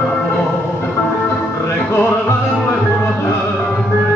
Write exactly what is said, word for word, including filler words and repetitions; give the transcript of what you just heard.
Amor, recordar nuestro ayer.